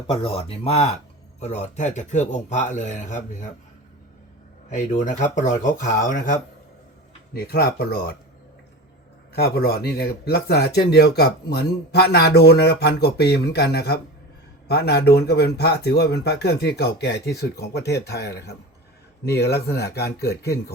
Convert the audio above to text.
ประหลอดนี่มากประหลอดแทบจะเคลือบองค์พระเลยนะครับนี่ครับ ให้ดูนะครับประหลอดขาวๆนะครับ นี่คราบประหลอด คราบประหลอดนี่นะครับลักษณะเช่นเดียวกับเหมือนพระนาดูนนะครับพันกว่าปีเหมือนกันนะครับ พระนาดูนก็เป็นพระถือว่าเป็นพระเครื่องที่เก่าแก่ที่สุดของประเทศไทยนะครับ นี่ก็ลักษณะการเกิดขึ้นของ